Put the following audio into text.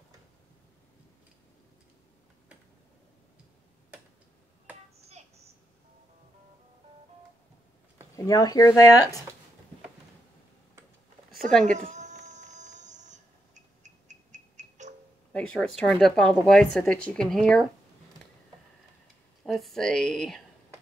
Can y'all hear that? Let's see if I can get this. Make sure it's turned up all the way so that you can hear. Let's see.